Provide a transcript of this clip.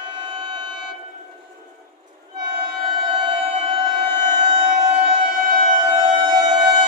(no speech)